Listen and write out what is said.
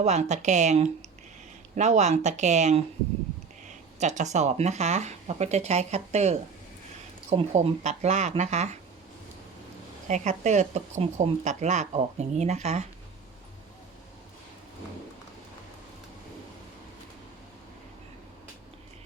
ระหว่างตะแกรง กับกระสอบนะคะ เราก็จะใช้คัตเตอร์ คมๆตัดรากนะคะ ใช้คัตเตอร์คมๆตัดรากออกอย่างนี้นะคะ